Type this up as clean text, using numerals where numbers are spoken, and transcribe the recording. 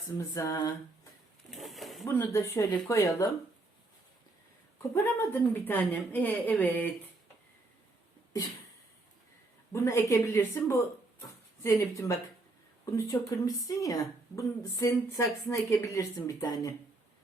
Saksımıza. Bunu da şöyle koyalım. Koparamadın bir tanem. Evet. Bunu ekebilirsin. Bu Zeynep'ciğim bak. Bunu çok kırmışsın ya. Bunu senin saksına ekebilirsin bir tane.